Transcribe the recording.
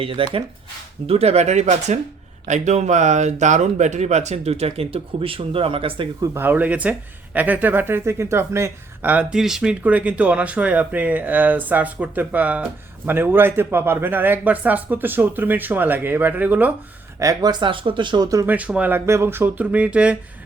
এই যে দেখেন, দুটা ব্যাটারি পাচ্ছেন, একদম দারুণ ব্যাটারি পাচ্ছেন দুইটা, কিন্তু খুবই সুন্দর। আমার কাছ থেকে খুব ভালো লেগেছে। এক একটা ব্যাটারিতে কিন্তু আপনি 30 মিনিট করে কিন্তু অনায়াসে আপনি চার্জ করতে মানে উড়াইতে পারবেন। আর একবার চার্জ করতে 70 মিনিট সময় লাগে। এই ব্যাটারিগুলো একবার চার্জ করতে 70 মিনিট সময় লাগবে এবং 70 মিনিটে।